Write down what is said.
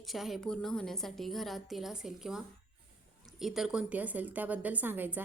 इच्छा आहे पूर्ण होण्यासाठी, घरातील असेल किंवा इतर कोणती असेल त्याबद्दल सांगायचं.